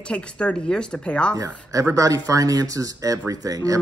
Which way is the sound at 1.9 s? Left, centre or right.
Right.